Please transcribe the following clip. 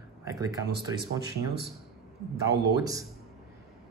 Vai clicar nos três pontinhos, Downloads.